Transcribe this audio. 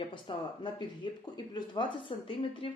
Я поставила на підгибку і плюс 20 см.